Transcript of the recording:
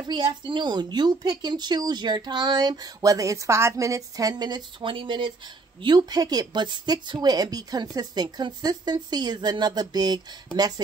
Every afternoon. You pick and choose your time, whether it's 5 minutes, 10 minutes, 20 minutes. You pick it, but stick to it and be consistent. Consistency is another big message.